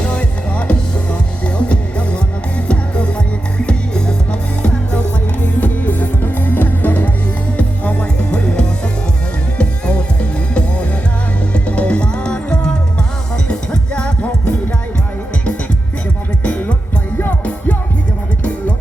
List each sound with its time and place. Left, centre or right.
0.0 s music: left
16.4 s music: left